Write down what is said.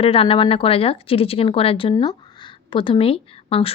রান্নাবান্না করা যাক। চিলি চিকেন করার জন্য প্রথমেই মাংস।